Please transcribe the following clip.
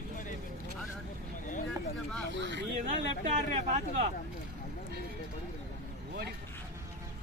நீ தான் லெஃப்ட் ஆடுறியா பாத்துக்கோ. ஓடி.